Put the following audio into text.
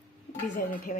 भिजायला ठेवायचं.